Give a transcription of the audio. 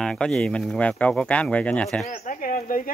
Có gì mình câu có cá mình quay cả nhà xem.